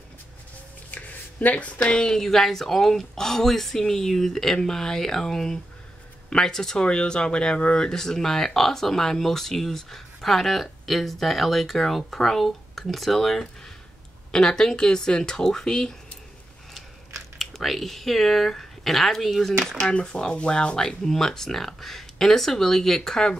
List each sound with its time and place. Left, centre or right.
0.9 s a sound: left
2.0 s speech: centre
7.7 s speech: centre
14.3 s speech: centre
17.4 s speech: centre
20.0 s speech: centre